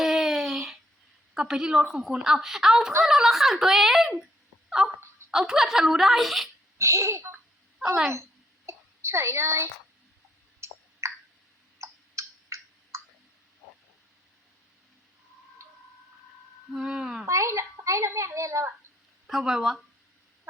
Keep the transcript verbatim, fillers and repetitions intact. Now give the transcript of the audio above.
กลับไปที่รถของคุณ เอา เอาเพื่อนเราเราขังตัวเอง เอา เอาเพื่อนทะลุได้ อะไร เฉยเลย อืม ไปละไปเราไม่อยากเล่นแล้วอ่ะ ทำไมวะ